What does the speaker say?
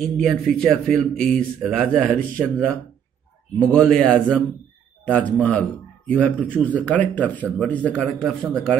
Indian feature film is Raja Harishchandra, Mughal-e-Azam, Taj Mahal. You have to choose the correct option. What is the correct option? The correct